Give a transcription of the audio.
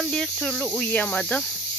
Bir türlü uyuyamadım.